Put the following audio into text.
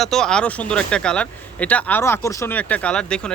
তো আরও সুন্দর একটা কালার, এটা আরও আকর্ষণীয় একটা কালার। দেখুন।